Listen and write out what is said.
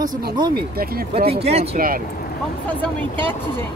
No nome? Vai ter enquete? Vamos fazer uma enquete, gente.